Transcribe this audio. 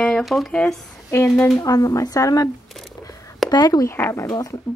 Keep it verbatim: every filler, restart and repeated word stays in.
And a focus. And then on my side of my bed, we have my both.